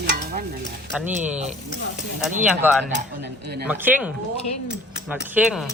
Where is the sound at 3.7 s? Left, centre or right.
Centre.